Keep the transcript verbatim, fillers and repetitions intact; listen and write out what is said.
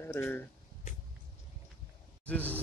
Better. This is.